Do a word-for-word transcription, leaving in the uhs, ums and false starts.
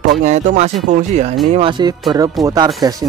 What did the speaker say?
Boxnya itu masih fungsi ya, ini masih berputar guys.